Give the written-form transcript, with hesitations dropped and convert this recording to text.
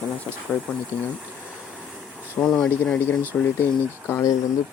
Subscribe பண்ணிக்கோங்க. சோளம் அடிக்கிறேன் அடிக்கிறேன்னு சொல்லிவிட்டு இன்றைக்கி காலையிலேருந்து.